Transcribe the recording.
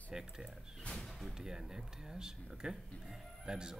Hectares. Put here in hectares, okay? That is.